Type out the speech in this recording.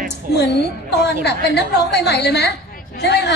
เหมือนตอนแบบเป็นนักร้องใหม่ๆเลยไหมใช่ไหมคะ?